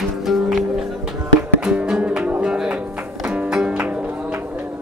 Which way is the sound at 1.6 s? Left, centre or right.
Centre.